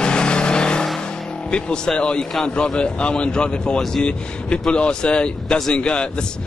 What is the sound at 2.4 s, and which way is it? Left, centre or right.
A man's voice, centre.